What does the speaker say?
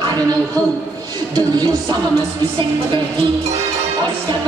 I don't know who. Do you? Someone must be sick with the heat. Or step.